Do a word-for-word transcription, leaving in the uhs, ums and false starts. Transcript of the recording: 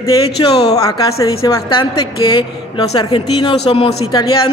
De hecho, acá se dice bastante que los argentinos somos italianos.